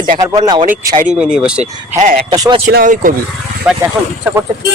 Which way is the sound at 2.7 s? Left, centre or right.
Right.